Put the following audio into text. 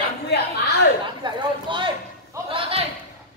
Vui ạ, má ơi. Dậy thôi.